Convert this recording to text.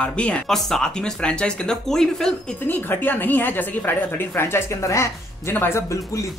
भी हैं। और साथ ही में इस फ्रेंचाइज के अंदर कोई भी फिल्म इतनी घटिया नहीं है जैसे कि फ्राइडे 13 फ्रेंचाइज के अंदर है, जिन्हें भाई साहब बिल्कुल ही।